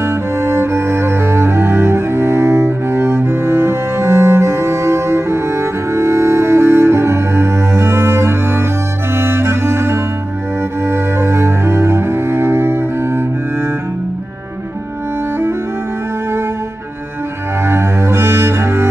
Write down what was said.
(no speech)